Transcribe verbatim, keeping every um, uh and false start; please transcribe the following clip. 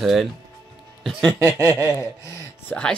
Hood. So I